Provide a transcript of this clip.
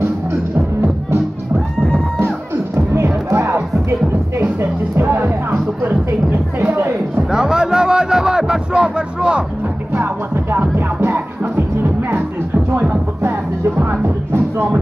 Me and the crowd, get the stage set, you still got time, so put a tape and take that. Давай, давай, давай, пошел, пошел! The crowd once I got 'em down pat. I'm teaching the masses, join up for classes, you're blind to the truth, so I'ma